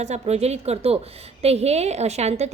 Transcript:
प्रज्वलित करतो. तर हे शांतते.